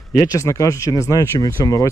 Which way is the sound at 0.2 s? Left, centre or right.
Left.